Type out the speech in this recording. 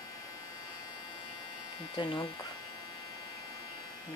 Yung tunog.